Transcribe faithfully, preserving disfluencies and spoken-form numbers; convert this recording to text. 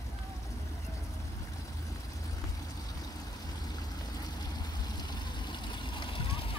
(no speech)